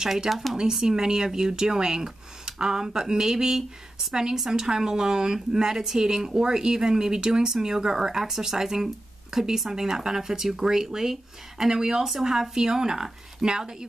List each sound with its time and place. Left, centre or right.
0.0 s a woman's voice: centre
0.3 s speech: centre
0.7 s a woman's voice: centre